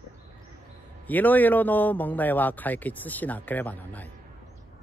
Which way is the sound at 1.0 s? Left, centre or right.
Centre.